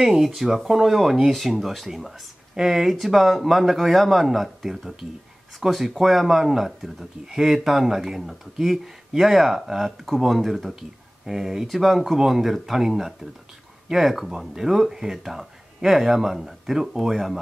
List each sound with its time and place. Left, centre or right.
0.0 s speech: centre